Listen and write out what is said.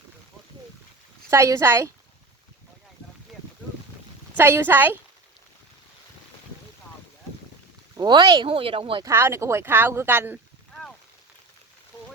ใส่อยู่ใส่ ใส่อยู่ใส่ โอ้ยหูอยู่ดอกหวยขาวนี่ก็หวยขาวคือกัน